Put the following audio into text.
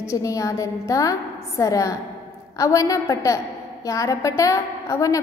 ರಚನೆಯಾದಂಥ ಸರ. ಅವನ ಪಟ, ಯಾರ ಪಟ? ಅವನ.